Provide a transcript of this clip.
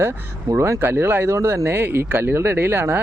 മുഴുവൻ കല്ലുകളായതുകൊണ്ട് തന്നെ ഈ കല്ലുകളുടെ ഇടയിലാണ്.